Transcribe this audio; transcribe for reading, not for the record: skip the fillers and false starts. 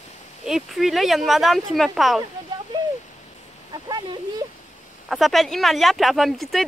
Et puis là, il y a une madame qui me parle. Regardez. Après, elle rit. Elle s'appelle Himalia, puis elle va me guider.